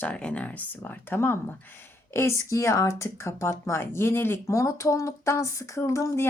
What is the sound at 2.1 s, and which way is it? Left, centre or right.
Speech, left.